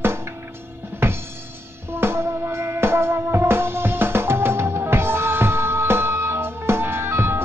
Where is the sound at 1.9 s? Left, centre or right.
Right.